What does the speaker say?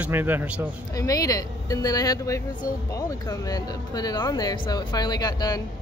Just made that herself. I made it, and then I had to wait for this little ball to come in to put it on there, so it finally got done.